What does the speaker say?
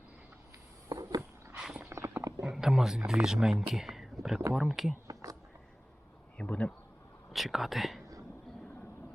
Дамо дві жменьки прикормки і будемо чекати.